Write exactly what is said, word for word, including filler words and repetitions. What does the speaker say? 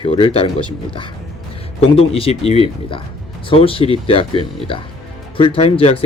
표를 따른 것입니다. 공동 이십이 위입니다. 서울시립대학교입니다. 풀타임 재학생.